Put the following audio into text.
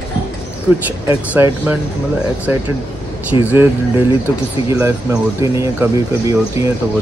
कुछ एक्साइटमेंट, मतलब एक्साइटेड चीज़ें डेली तो किसी की लाइफ में होती नहीं है, कभी कभी होती हैं तो वो।